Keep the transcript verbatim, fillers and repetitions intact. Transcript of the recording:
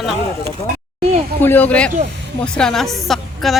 ಪುಳಿಯೋಗರೆ, ಮೊಸರನ್ನ ಸಕ್ಕದ.